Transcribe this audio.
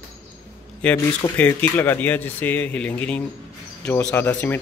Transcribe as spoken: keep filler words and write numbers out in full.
ये अभी इसको फेविक्विक लगा दिया है जिससे ये हिलेंगी नहीं, जो सादा सीमेंट।